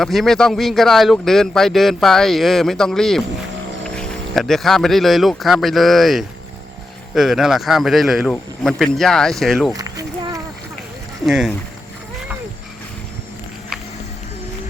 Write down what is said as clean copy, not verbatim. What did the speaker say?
พี่ไม่ต้องวิ่งก็ได้ลูกเดินไปเดินไป เออ ไม่ต้องรีบ แต่เดี๋ยวข้ามไปได้เลยลูกข้ามไปเลย เออนั่นแหละข้ามไปได้เลยลูก มันเป็นหญ้าเฉยๆลูก ยาก เออ